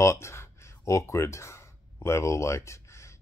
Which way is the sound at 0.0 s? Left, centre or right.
Left.